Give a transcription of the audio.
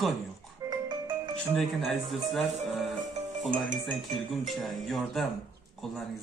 Imkon yo'q. Shunday ekan, aziz do'stlar, qo'llaringizdan kelguncha yordam qo'llaringiz.